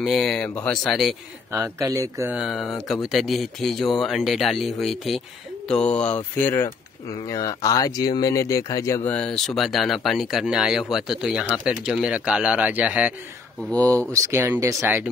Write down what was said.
में बहुत सारे कल एक कबूतरी थी जो अंडे डाली हुई थी, तो फिर आज मैंने देखा जब सुबह दाना पानी करने आया हुआ था तो यहाँ पर जो मेरा काला राजा है वो उसके अंडे साइड।